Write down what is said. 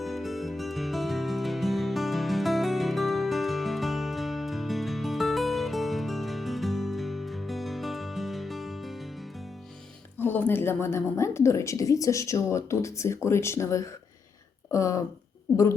Головний для мене момент, до речі, дивіться, що тут цих коричневих.